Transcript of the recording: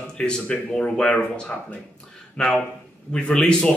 is a bit more aware of what's happening. Now, we've released